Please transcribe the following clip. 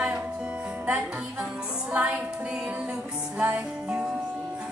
That even slightly looks like you.